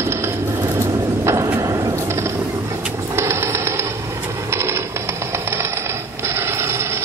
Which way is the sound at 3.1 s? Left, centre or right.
Right.